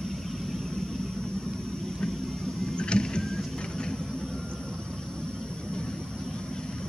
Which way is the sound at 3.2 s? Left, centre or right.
Centre.